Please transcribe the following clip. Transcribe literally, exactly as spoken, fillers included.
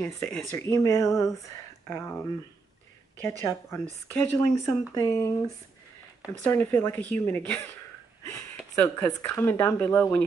Chance to answer emails, um, catch up on scheduling some things. I'm starting to feel like a human again. So, 'cause comment down below when you